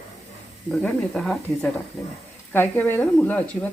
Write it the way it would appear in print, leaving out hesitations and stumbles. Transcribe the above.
बघा, मी आता हा ठेचा टाकलेला आहे. काय काय वेळेला ना मुलं अजिबात.